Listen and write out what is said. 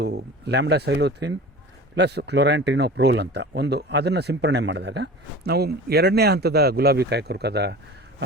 Lambda ಸೈಲೋತ್ರಿನ್ plus ಕ್ಲೋರಾಂಟ್ರಿನೋಪ್ರೋಲ್ ಅಂತ ಒಂದು ಅದನ್ನು ಸಿಂಪರಣೆ ಮಾಡಿದಾಗ ನಾವು ಎರಡನೇ ಹಂತದ ಗುಲಾಬಿ ಕಾಯಿ ಕೊರಕದ.